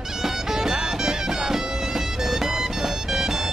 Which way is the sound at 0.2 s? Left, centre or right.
Centre.